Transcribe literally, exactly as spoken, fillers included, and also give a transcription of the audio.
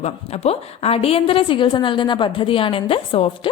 അപ്പോൾ അടിയന്തര ചികിത്സ നൽകുന്ന പദ്ധതിയാണ് എന്ത്? സോഫ്റ്റ്.